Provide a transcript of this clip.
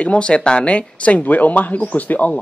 Iku mau setane sing duwe omah iku Gusti Allah.